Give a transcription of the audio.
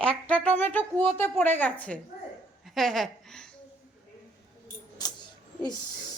একটা টমেটো কুয়োতে পড়ে গেছে। ইস।